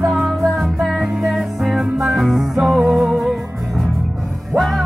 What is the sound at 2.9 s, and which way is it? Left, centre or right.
Music, centre.